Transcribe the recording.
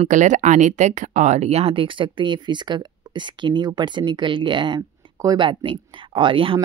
Colour आने तक। और यहाँ देख सकते हैं ये फिश का स्किन ही ऊपर से निकल गया है, कोई बात नहीं। और यहाँ।